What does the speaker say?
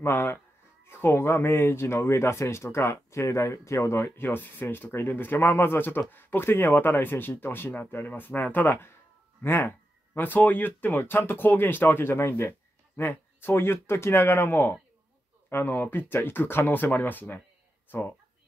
まあ、方が明治の上田選手とか、慶応の広瀬選手とかいるんですけど、まあ、まずはちょっと僕的には度会選手行ってほしいなってありますね。ただ、ね、まあ、そう言ってもちゃんと公言したわけじゃないんで、ね、そう言っときながらも、ピッチャー行く可能性もありますしね。そう。